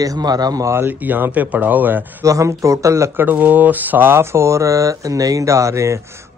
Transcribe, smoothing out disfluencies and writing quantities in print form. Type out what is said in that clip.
ये हमारा माल यहाँ पे पड़ा हुआ है, तो हम टोटल लकड़ वो साफ और नहीं डाल रहे हैं।